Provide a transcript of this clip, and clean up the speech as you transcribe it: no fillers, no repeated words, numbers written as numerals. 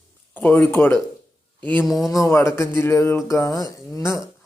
കോഴിക്കോട്. ഈ മൂന്ന് വടക്കൻ ജില്ലകൾക്കാണ് ഇന്ന്.